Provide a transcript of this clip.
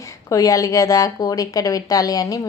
కొయ్యాలి కదా, కోడి ఎక్కడ పెట్టాలి అని.